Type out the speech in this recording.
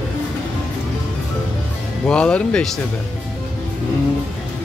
Boğaların Beştepe.